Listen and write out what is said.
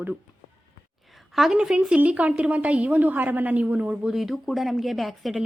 ಹಾಗೆಯೇ ಫ್ರೆಂಡ್ಸ್, ಇಲ್ಲಿ ಕಾಣ್ತಿರುವಂತಹ ಈ ಒಂದು ಹಾರವನ್ನು ನೀವು ನೋಡ್ಬೋದು. ಇದು ಕೂಡ ನಮಗೆ ಬ್ಯಾಕ್ ಸೈಡಲ್ಲಿ.